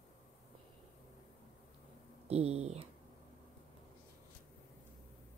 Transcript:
Yeah.